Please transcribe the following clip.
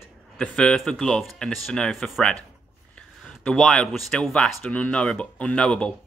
the fur for gloved and the snow for Fred. The wild was still vast and unknowable.